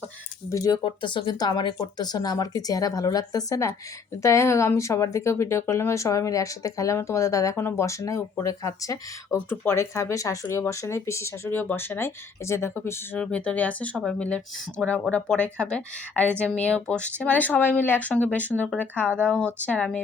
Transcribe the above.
Video করতেছো কিন্তু আমারে করতেছো না, আমার কি চেহারা ভালো লাগতেছে না? তাই আমি সবার দিকেও ভিডিও করলাম, সবাই মিলে একসাথে খেলাম। তোমাদের দাদা এখনও বসে নাই, উপরে খাচ্ছে, ও একটু পরে খাবে। শাশুড়িও বসে নাই, পিসি শাশুড়িও বসে নাই। এই যে দেখো পিসি শাশুড়ির ভেতরে আছে, সবাই মিলে ওরা ওরা পরে খাবে। আর এই যে মেয়েও বসছে, মানে সবাই মিলে একসঙ্গে বেশ সুন্দর করে খাওয়া দাওয়া হচ্ছে। আর আমি।